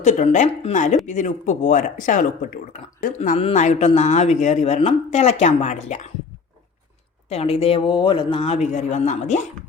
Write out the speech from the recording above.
കൊടുത്തിട്ടുണ്ട്. എന്നാലും ഇതിന് ഉപ്പ് പോരാ, ശകലം ഉപ്പിട്ട് കൊടുക്കണം. ഇത് നന്നായിട്ടൊന്ന് ആവി കയറി വരണം, തിളയ്ക്കാൻ പാടില്ല. അതുകൊണ്ട് ഇതേപോലെ ഒന്ന് ആവി കയറി വന്നാൽ മതിയേ.